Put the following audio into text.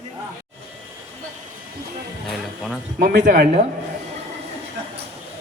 नाही कोणा मम्मीचं काढलं.